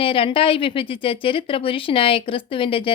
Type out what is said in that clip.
രണ്ടായി വിഭജിച്ച ചരിത്ര പുരുഷനായ ക്രിസ്തുവിന്റെ.